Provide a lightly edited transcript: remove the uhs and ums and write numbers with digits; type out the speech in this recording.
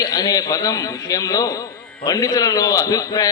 అనే పదం విషయంలో పండితులలో అభిప్రాయ.